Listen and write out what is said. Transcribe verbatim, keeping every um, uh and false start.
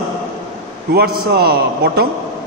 Towards uh, bottom.